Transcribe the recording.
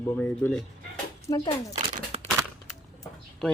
Bumibili. Magkano po?